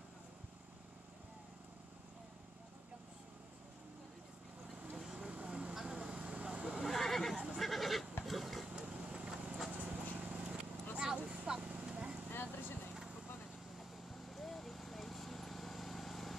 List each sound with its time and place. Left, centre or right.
4.9 s vehicle: centre
5.3 s vehicle: right
6.8 s neigh: centre
7.5 s goat: centre
8.3 s engine: centre
8.7 s vehicle: right
9.7 s vehicle: right
12.3 s vehicle: left
13.7 s horse: centre